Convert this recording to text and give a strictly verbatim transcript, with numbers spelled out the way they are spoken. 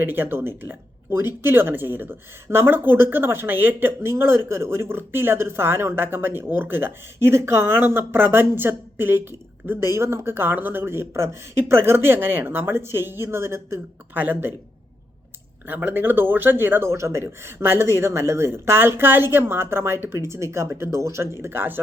മേടിക്കാൻ തോന്നിയിട്ടില്ല. ഒരിക്കലും അങ്ങനെ ചെയ്യരുത്. നമ്മൾ കൊടുക്കുന്ന ഭക്ഷണം ഏറ്റവും, നിങ്ങളൊരു ഒരു വൃത്തിയില്ലാത്തൊരു സാധനം ഉണ്ടാക്കുമ്പോൾ ഓർക്കുക, ഇത് കാണുന്ന പ്രപഞ്ചത്തിലേക്ക്, ഇത് ദൈവം നമുക്ക് കാണുന്നുണ്ട്. നിങ്ങൾ ചെയ്യും. ഈ പ്രകൃതി അങ്ങനെയാണ്, നമ്മൾ ചെയ്യുന്നതിന് ഫലം തരും. നമ്മൾ നിങ്ങൾ ദോഷം ചെയ്താൽ ദോഷം തരും, നല്ലത് ചെയ്താൽ നല്ലത് തരും. താൽക്കാലികം മാത്രമായിട്ട് പിടിച്ചു നിൽക്കാൻ പറ്റും. ദോഷം ചെയ്ത് കാശ്.